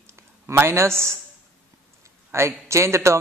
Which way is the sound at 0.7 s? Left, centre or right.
Right.